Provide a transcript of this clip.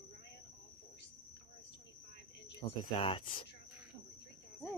Look at that.